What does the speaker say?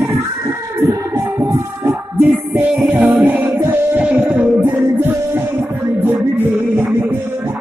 जिससे आगे जाए तो जल जाए पर जिब्रील के।